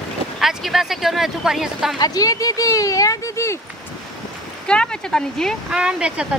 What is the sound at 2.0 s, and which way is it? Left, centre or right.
Speech, left.